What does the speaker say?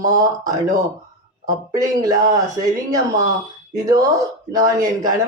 அனு. அப்படிங்களா, சரிங்கம்மா. இதோ நான் என் கணவன்.